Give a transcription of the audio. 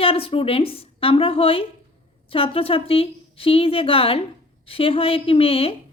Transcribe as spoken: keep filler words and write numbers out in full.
Are students, আমরা হই ছাত্রছাত্রী। She is a girl, সে হয় একটি মেয়ে।